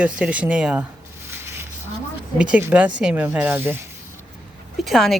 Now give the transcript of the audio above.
Gösterişi ne ya? Bir tek ben sevmiyorum herhalde. Bir tane.